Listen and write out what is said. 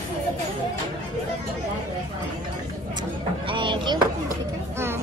Thank you.